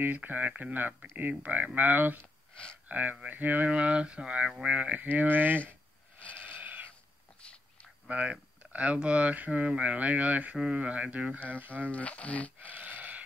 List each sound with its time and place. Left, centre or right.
0.0 s speech: right
2.5 s speech: left
2.9 s speech: right; by 4.6 s centre
4.6 s speech: right
5.0 s speech: right
6.1 s goat: left
6.4 s sheep: right
8.1 s speech: right
11.6 s speech: right
11.9 s speech: left
12.7 s a sound: right